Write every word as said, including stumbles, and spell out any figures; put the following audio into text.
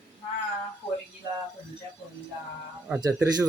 हा, पोरगीला, तुमच्या पोरीला. अच्छा, त्रिशूल.